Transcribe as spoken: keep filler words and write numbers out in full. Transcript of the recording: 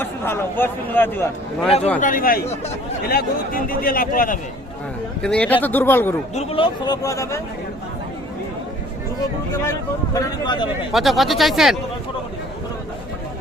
ভালো বয়স নয় জোয়ান। নয় জোয়ান। ভাই, এলা গরু তিন দিন দিয়ে লাভ করা যাবে। হ্যাঁ, কিন্তু এটা তো দুর্বল গরু। দুর্বল হোক, সবাই করা যাবে। দুর্বল গরুকে ভাই খরচ করা যাবে ভাই। কত কত চাইছেন?